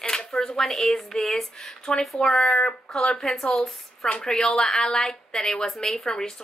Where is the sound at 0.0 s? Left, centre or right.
Centre.